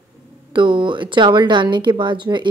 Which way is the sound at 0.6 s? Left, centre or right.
Centre.